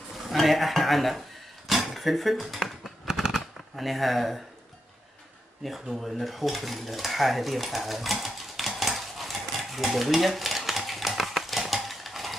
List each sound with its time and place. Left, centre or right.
0.3 s speech: centre
1.7 s a sound: centre
3.1 s shuffling cards: centre
5.6 s dishes: centre